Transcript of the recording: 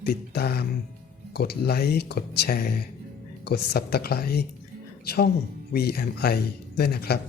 ติดตาม กดไลค์ กดแชร์ กด Subscribe ช่อง VMI ด้วยนะครับ